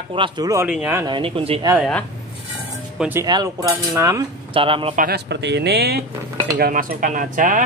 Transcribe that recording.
Kuras dulu olinya. Nah, ini kunci L ya. Kunci L ukuran 6. Cara melepasnya seperti ini, tinggal masukkan aja.